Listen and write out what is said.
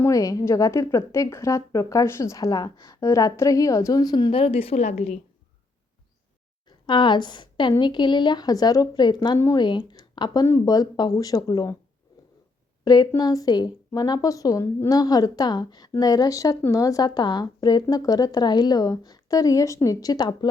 मुळे जगातील प्रत्येक घरात प्रकाश झाला. रात्रही अजून सुंदर दिसू लागली. आज त्यांनी केलेल्या हजारो प्रयत्नांमुळे आपण बल्ब पाहू शकलो. प्रयत्न असे मनापासून न हरता, नैराश्यात न जाता प्रयत्न करत राहिलं तर यश निश्चित आपलं.